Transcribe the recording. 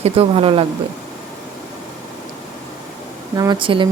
খেতেও ভালো লাগবে। আমার ছেলে।